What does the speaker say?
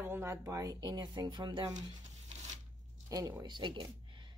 I will not buy anything from them anyways again.